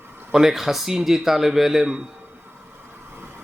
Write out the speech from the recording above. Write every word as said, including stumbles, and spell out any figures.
অনেক হাসিন যে তালেব এলেম।